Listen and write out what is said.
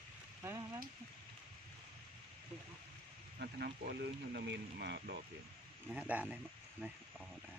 ហ្នឹង អាថ្នាំពណ៌លឿងខ្ញុំនៅមានមួយដបទៀត ណាដាក់នេះនេះអូដាក់។